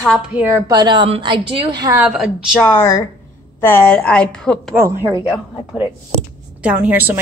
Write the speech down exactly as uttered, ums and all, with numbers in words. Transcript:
Top here, but um, I do have a jar that I put, oh, here we go. I put it down here so my